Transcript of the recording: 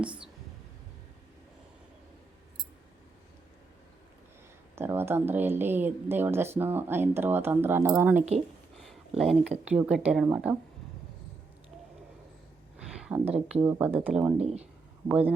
తర్వాత అందరూ వెళ్ళి దేవుడి దర్శనం అయిన తర్వాత అందరూ అన్నదానానికి లైన్ క్యూ కట్టారనమాట. అందరూ క్యూ పద్ధతిలో ఉండి భోజనం.